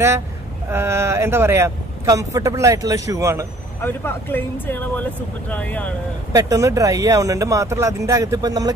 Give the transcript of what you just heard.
എന്താ പറയാ, കംഫർട്ടബിൾ ആയിട്ടുള്ള ഷൂ ആണ്. അവർ ക്ലെയിം ചെയ്യണ പോലെ സൂപ്പർ ഡ്രൈ ആണ്. പെട്ടെന്ന് ഡ്രൈ ആവുന്നുണ്ട്. മാത്രമല്ല അതിന്റെ അകത്ത് ഇപ്പൊ നമ്മൾ